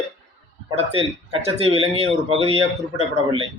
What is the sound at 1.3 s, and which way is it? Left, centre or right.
Speech, right.